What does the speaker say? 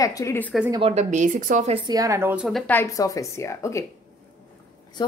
Actually discussing about the basics of SCR and also the types of SCR. Okay. So